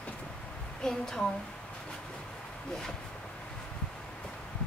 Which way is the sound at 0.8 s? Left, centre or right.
Centre.